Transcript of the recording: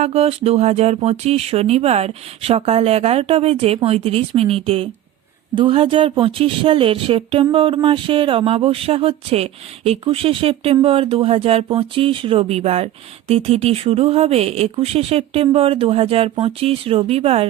August 2025 শনিবার সকাল 11টা বেজে 35 মিনিটে। 2025 সালের সেপ্টেম্বর মাসের অমাবস্যা হচ্ছে 21শে সেপ্টেম্বর 2025 রবিবার। তিথিটি শুরু হবে 21শে সেপ্টেম্বর 2025 রবিবার।